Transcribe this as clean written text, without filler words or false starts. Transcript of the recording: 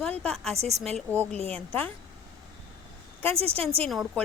ಸ್ವಲ್ಪ ಹಸಿ ಸ್ಮೆಲ್ ಹೋಗಲಿ ಅಂತ. ಕನ್ಸಿಸ್ಟೆನ್ಸಿ ನೋಡ್ಕೊಳ್ಳಿ.